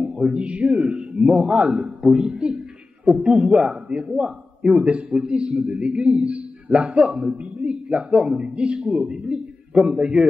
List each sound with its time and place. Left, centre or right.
0.0 s a man's voice: centre
2.0 s a woman's voice: centre
3.1 s a man's voice: right